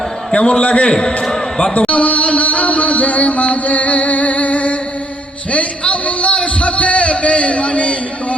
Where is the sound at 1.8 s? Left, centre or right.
Left.